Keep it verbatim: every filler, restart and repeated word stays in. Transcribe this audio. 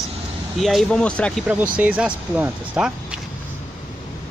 E aí vou mostrar aqui pra vocês as plantas, tá?